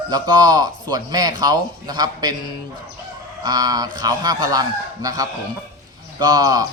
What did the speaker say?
แล้วก็ส่วนแม่เขานะครับเป็น ขาวห้าพลังนะครับผม ก็